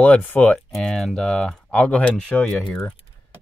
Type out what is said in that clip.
Lead foot, and I'll go ahead and show you here.